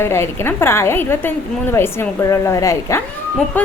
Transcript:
ായിരിക്കണം. പ്രായം 23 വയസ്സിന് മുകളിലുള്ളവരായിരിക്കണം. 30.